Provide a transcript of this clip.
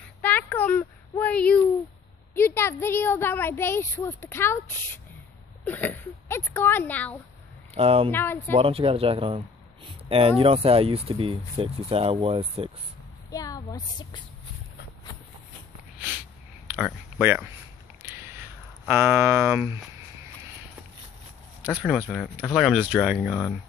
Back where you did that video about my base with the couch, it's gone now. Now I'm Why don't you got a jacket on? And you don't say I used to be 6. You say I was 6. Yeah, I was 6. All right, but yeah. That's pretty much been it. I feel like I'm just dragging on.